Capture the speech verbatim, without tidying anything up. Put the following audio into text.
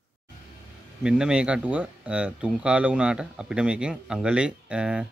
මෙන්න මේ කටුව තුන් කාල වුණාට අපිට මේකෙන් අඟලේ.